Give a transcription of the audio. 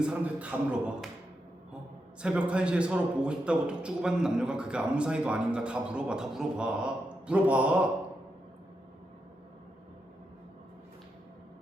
사람들이 다 물어봐. 어? 새벽 1시에 서로 보고 싶다고 톡 주고받는 남녀가 그게 아무 사이도 아닌가 다 물어봐, 다 물어봐. 물어봐.